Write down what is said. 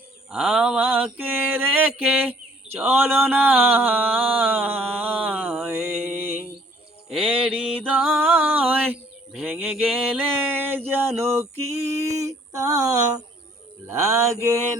আমাকে রেখে চলো না। এ হৃদয় ভেঙে গেলে জানো কি তা লাগে।